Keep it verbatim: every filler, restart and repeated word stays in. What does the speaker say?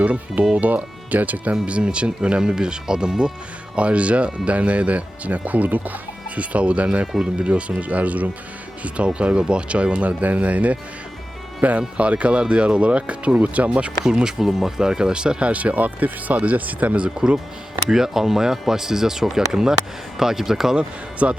Doğuda gerçekten bizim için önemli bir adım bu. Ayrıca derneği de yine kurduk. Süs Tavuğu Derneği kurdum biliyorsunuz. Erzurum Süs Tavukları ve Bahçe Hayvanları Derneği'ni ben Harikalar Diyarı olarak Turgut Canbaş kurmuş bulunmakta arkadaşlar. Her şey aktif. Sadece sitemizi kurup üye almaya başlayacağız çok yakında. Takipte kalın. Zaten